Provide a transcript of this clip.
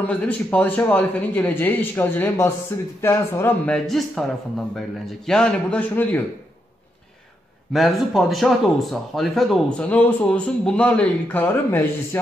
Demiş ki padişah ve halifenin geleceği işgalcilerin baskısı bittikten sonra meclis tarafından belirlenecek. Yani burada şunu diyor. Mevzu padişah da olsa, halife de olsa, ne olursa olsun bunlarla ilgili kararı meclis.